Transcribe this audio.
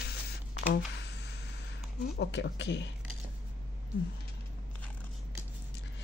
Off. Oke.